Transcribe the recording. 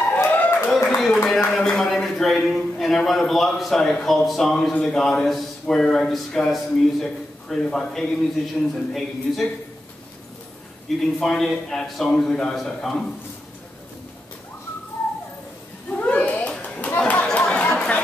Those of you who may not know me, my name is Drayden, and I run a blog site called Songs of the Goddess, where I discuss music created by pagan musicians and pagan music. You can find it at songsofthegoddess.com.